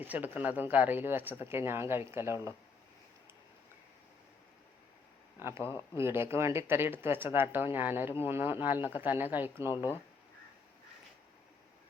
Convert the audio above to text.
വറ്റിച്ചെടുക്കുന്നതും കറിയിൽ വെച്ചതൊക്കെ ഞാൻ കഴിക്കലുള്ളൂ. അപ്പോൾ വീഡിയോക്ക് വേണ്ടി ഇത്രയും എടുത്ത് വെച്ചതാട്ടോ. ഞാനൊരു 3-4 തന്നെ കഴിക്കണുള്ളൂ.